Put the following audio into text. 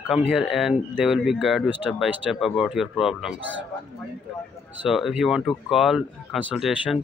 Come here and they will be guide you step by step about your problems. So if you want to call consultation,